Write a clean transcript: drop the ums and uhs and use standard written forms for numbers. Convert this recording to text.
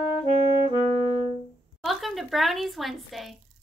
Welcome to Brownies Wednesday.